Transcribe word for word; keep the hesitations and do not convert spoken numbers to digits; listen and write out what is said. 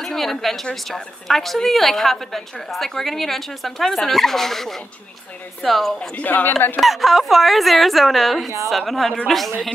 It's gonna be an adventurous trip. Actually, like half adventurous. Like we're gonna be adventurous sometimes, sometimes we're gonna be in the pool. So it's gonna be adventurous. How far is Arizona? seven hundred.